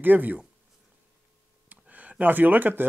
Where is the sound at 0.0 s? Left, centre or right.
Right.